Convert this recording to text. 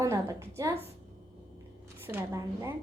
Ona bakacağız. Sıra bende.